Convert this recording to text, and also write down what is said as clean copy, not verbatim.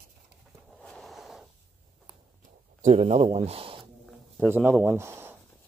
Dude, another one. There's another one.